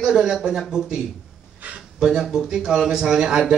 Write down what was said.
Kita udah lihat banyak bukti. Banyak bukti kalau misalnya ada.